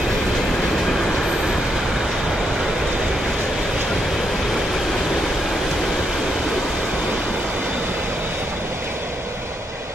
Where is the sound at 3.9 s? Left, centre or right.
Centre.